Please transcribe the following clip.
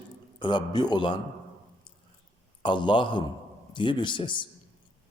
Rabbi olan Allah'ım diye bir ses.